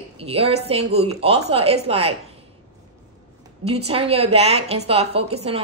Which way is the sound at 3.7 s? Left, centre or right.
Right.